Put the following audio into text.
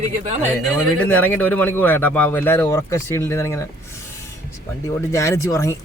നമ്മൾ വീട്ടിൽ നിന്ന് ഇറങ്ങിയിട്ട് 1 മണിക്കൂറായിട്ട്. അപ്പോൾ എല്ലാവരും ഉറക്ക ക്ഷീണിൽ ഇങ്ങനെ വണ്ടി ഓടി ജാനിച്ച് ഉറങ്ങി.